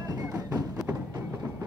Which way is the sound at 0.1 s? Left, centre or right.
Right.